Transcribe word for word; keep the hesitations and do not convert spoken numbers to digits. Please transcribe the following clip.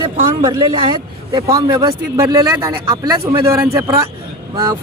Form भरलेले आहेत, ते फॉर्म व्यवस्थित भरलेले आहेत आणि आपल्याच उमेदवारांचे प्रा.